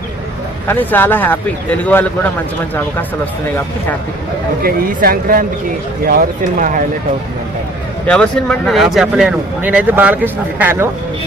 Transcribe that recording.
కానీ చాలా హ్యాపీ, తెలుగు వాళ్ళకి కూడా మంచి మంచి అవకాశాలు వస్తున్నాయి కాబట్టి హ్యాపీ. ఓకే, ఈ సంక్రాంతికి ఎవరి సినిమా హైలైట్ అవుతుంది అంటారు? ఎవరి సినిమా అంటే నేనేం చెప్పలేను. నేనైతే బాలకృష్ణ ఫ్యాను.